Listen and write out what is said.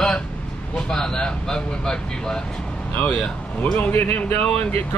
But we'll find out. Maybe we make a few laps. Oh yeah, we're gonna get him going, get